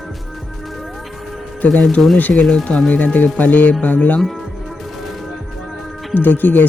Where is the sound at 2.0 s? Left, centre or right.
Centre.